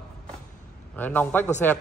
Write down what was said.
Đấy, nòng tách của xe.